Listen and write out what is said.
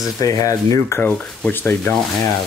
If they had new Coke, which they don't have.